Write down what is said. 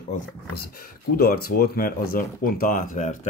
Az kudarc volt, mert azzal pont átverte.